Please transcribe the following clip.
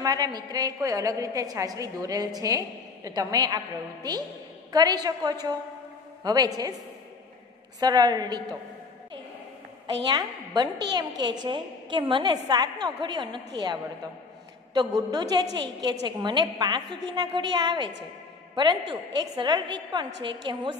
તમારા મિત્રએ કોઈ અલગ રીતે છાજલી દોરેલ છે તો તમે આ પ્રવૃત્તિ કરી શકો છો. હવે છે સરળ રીતો. અહીંયા બંટી એમ કહે છે કે મને 7નો ઘડિયો નથી આવડતો, તો ગુડ્ડુ જે છે એ કહે છે કે મને 5 સુધીના ઘડિયા આવે છે, પરંતુ એક સરળ રીત પણ છે કે હું